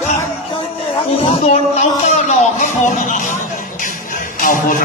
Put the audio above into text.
โอ้โหโดนเลาเตอร์หลอกครับผม เอาคน